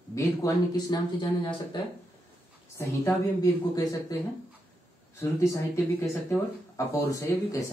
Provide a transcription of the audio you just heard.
वेद को अन्य किस नाम से जाना जा सकता है? संहिता भी हम वेद को कह सकते हैं, श्रुति साहित्य भी कह सकते हैं और अपौरुषेय भी कह सकते हैं।